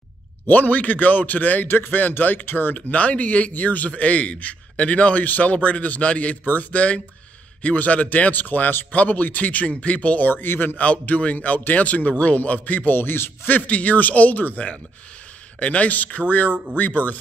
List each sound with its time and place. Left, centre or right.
0.5 s speech: left
10.3 s speech: left
10.8 s speech: left
13.6 s speech: left